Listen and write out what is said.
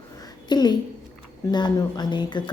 ಇಲ್ಲಿ ನಾನು ಅನೇಕ.